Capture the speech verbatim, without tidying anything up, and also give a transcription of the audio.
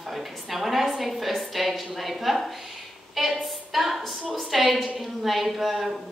Focus. Now, when I say first stage labour, it's that sort of stage in labour.